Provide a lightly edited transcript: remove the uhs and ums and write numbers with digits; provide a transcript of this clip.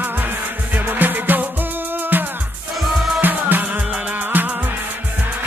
It will make it go, na na na na.